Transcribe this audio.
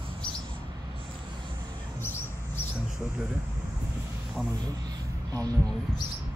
Şimdi sensörleri, panoyu, Avneo'yu.